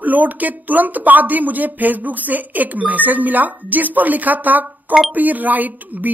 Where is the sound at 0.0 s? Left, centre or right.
Right.